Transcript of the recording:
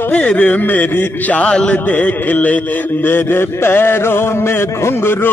फिर मेरी चाल देख ले, मेरे पैरों में घुंघरू।